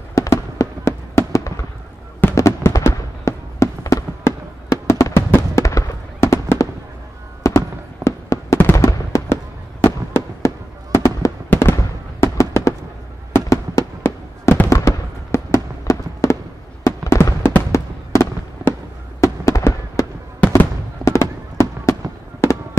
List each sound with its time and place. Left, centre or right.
0.1 s fireworks: left
16.8 s music: left
17.6 s fireworks: left
20.3 s fireworks: left
21.0 s fireworks: left